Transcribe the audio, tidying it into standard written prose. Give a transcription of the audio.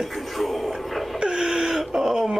Control. Oh my.